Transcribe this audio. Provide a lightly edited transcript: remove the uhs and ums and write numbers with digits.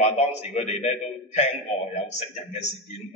話當時佢哋咧都聽過有食人嘅事件。